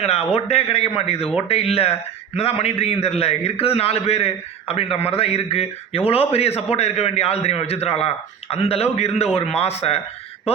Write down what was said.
ஓட்டே கிடைக்க மாட்டேங்குது, ஓட்டே இல்லை, என்னதான் பண்ணிட்டு இருக்கீங்கன்னு தெரில, இருக்கிறது 4 பேர் அப்படின்ற மாதிரி தான் இருக்குது. எவ்வளோ பெரிய சப்போர்ட்டாக இருக்க வேண்டிய ஆள் தெரியுமா விசித்ராலாம். அந்த அளவுக்கு இருந்த ஒரு மாசை.